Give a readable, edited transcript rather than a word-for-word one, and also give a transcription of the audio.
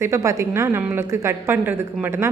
இப்போ பார்த்திங்கன்னா நம்மளுக்கு கட் பண்ணுறதுக்கு மட்டும்தான்.